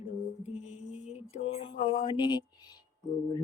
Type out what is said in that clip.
মনে। গুরু।